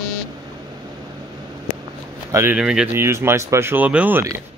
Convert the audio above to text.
I didn't even get to use my special ability.